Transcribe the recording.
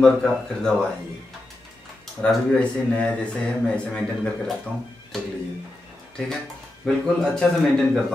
का खरीदा हुआ है ये, और अभी भी ऐसे ही नया जैसे है, मैं ऐसे मेंटेन करके रखता हूँ, देख लीजिए, ठीक है, बिल्कुल अच्छा से मेंटेन करता हूँ।